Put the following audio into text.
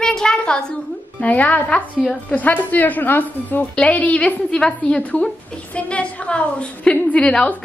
Mir ein Kleid raussuchen? Naja, das hier. Das hattest du ja schon ausgesucht. Lady, wissen Sie, was Sie hier tun? Ich finde es heraus. Finden Sie den Ausgang?